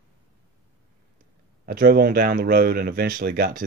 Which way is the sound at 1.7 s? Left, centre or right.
Right.